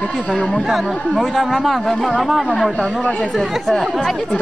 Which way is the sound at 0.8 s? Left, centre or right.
Centre.